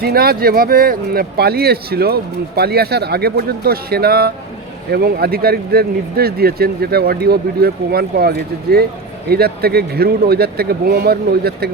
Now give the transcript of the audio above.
হাসিনা যেভাবে পালিয়ে এসেছিল, পালিয়ে আসার আগে পর্যন্ত সেনা এবং আধিকারিকদের নির্দেশ দিয়েছেন, যেটা অডিও ভিডিও প্রমাণ পাওয়া গেছে, যে এইদার থেকে ঘেরুন, ওইদার থেকে বোমা মারুন, ওইদার থেকে।